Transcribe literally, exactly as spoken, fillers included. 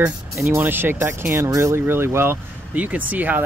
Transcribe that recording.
And you wanna shake that can really, really well. You can see how